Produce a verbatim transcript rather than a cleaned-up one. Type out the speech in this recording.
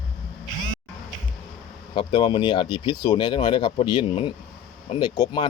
ครับแต่ว่ามื้อนี้อาจสิผิดสูตรแหน่จักหน่อยนะครับพอดีมันมันได้กบมา